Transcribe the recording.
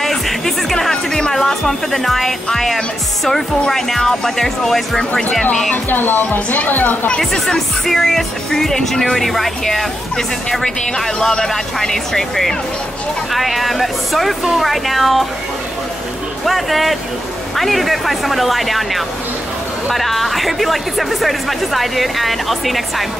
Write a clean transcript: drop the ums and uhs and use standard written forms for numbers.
Guys, this is gonna have to be my last one for the night. I am so full right now, but there's always room for a jianbing. This is some serious food ingenuity right here. This is everything I love about Chinese street food. I am so full right now. Worth it. I need to go find someone to lie down now. But I hope you liked this episode as much as I did, and I'll see you next time.